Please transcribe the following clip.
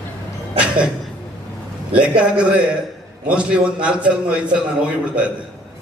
ಲೆಕ್ಕ ಹಾಕಿದ್ರೆ ಮೋಸ್ಟ್ಲಿ ಒಂದು 4 ಸಲ 5 ಸಲ ನಾನು ಹೋಗಿ ಬಿಡ್ತಾ ಇದ್ದೆ.